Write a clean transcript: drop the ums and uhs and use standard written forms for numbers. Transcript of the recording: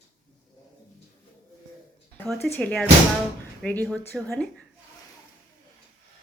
হচ্ছে ছেলে আর বাবাও রেডি হচ্ছে ওখানে।